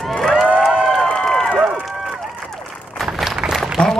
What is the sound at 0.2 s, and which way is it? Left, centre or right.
Crowd, centre.